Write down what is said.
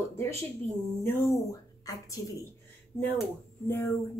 There should be no activity. No, no,